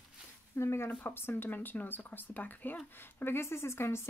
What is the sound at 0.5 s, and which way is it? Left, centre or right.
Speech, left.